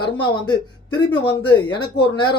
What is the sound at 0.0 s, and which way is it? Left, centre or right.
Speech, centre.